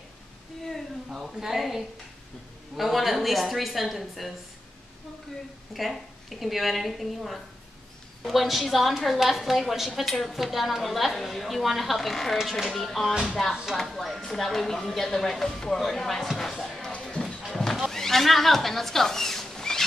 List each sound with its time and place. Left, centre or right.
1.1 s a woman's voice: centre
5.7 s a woman's voice: centre
12.7 s a woman's voice: centre
16.9 s music: centre
17.5 s a sound: centre
17.8 s rodents: centre